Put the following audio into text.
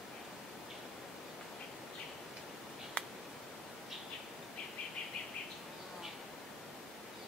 (no speech)